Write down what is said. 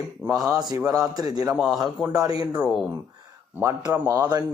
மகா சிவராத்திரி தினமாக கொண்டாடுகின்றோம். மற்ற மாதங்கள்.